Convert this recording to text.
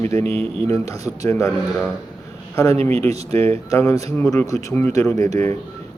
되니 이는 다섯째 날이니라. 하나님이 이르시되 땅은 생물을 그 종류대로 내되.